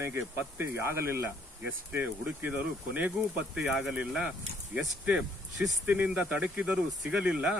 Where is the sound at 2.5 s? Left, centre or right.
Centre.